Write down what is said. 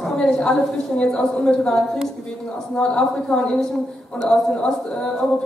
Kommen ja nicht alle Flüchtlinge jetzt aus unmittelbaren Kriegsgebieten, aus Nordafrika und Ähnlichem und aus den osteuropäischen.